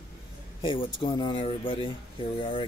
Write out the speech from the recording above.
Hey, what's going on, everybody? Here we are.